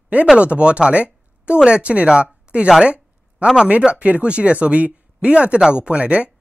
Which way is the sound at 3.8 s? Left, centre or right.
Centre.